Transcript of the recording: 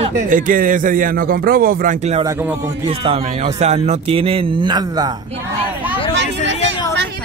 Es que ese día no compró vos, Franklin, la verdad, como conquista, men. O sea, no tiene nada. Imagínese.